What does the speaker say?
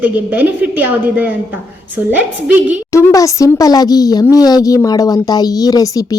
ಜೊತೆಗೆ ಬೆನಿಫಿಟ್ ಯಾವುದಿದೆ ಅಂತ. So let's begin. ತುಂಬ ಸಿಂಪಲ್ ಆಗಿ ಯಮ್ಮಿಯಾಗಿ ಮಾಡುವಂಥ ಈ ರೆಸಿಪಿ.